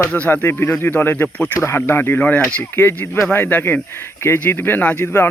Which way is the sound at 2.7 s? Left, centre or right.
Left.